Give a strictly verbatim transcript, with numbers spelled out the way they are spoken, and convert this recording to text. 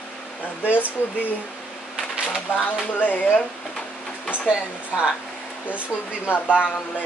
Now this will be my bottom layer. This pan is hot. This will be my bottom layer.